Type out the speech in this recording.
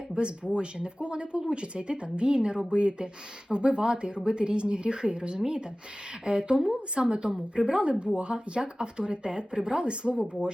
Безбожжя, ні в кого не вийде йти там війни робити, вбивати, робити різні гріхи, розумієте? Тому, саме тому прибрали Бога як авторитет, прибрали Слово Боже.